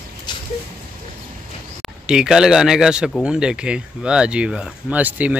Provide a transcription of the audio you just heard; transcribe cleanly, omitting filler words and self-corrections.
टीका लगाने का सुकून देखें, वाह जी वाह, मस्ती में।